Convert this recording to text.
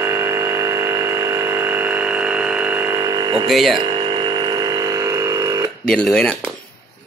Ok chưa? Điện lưới nè.